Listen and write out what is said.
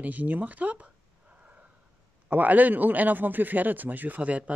Nicht hingemacht habe. Aber alle in irgendeiner Form für Pferde zum Beispiel verwertbar.